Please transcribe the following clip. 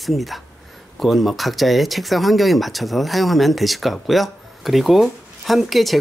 씁니다. 그건 뭐 각자의 책상 환경에 맞춰서 사용하면 되실 것 같고요. 그리고 함께